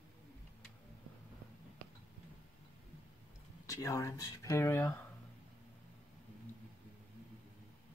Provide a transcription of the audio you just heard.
GRM Superior.